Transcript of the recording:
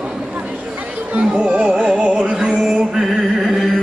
Poljubio.